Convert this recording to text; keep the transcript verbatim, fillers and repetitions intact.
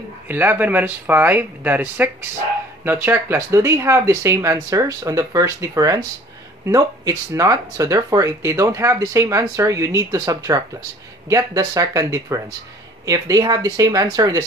eleven minus five, that is six. Now check, class, do they have the same answers on the first difference? Nope, it's not. So therefore, if they don't have the same answer, you need to subtract, class. Get the second difference. If they have the same answer in the